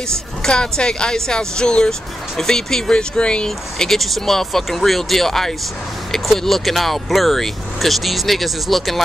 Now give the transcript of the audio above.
Contact Icehouse Jewelers and VP Rich Green and get you some motherfucking real deal ice and quit looking all blurry, cause these niggas is looking like.